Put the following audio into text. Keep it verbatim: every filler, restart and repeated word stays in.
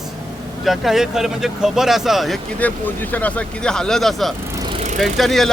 जाका हे खरें म्हणजे खबर आसा, हे कितें पोजिशन आसा, कितें हालत आसा, तेंच्यांनी हे.